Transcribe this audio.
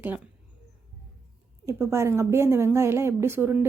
இப்போ பாருங்கள், அப்படியே அந்த வெங்காயம்லாம் எப்படி சுருண்டு.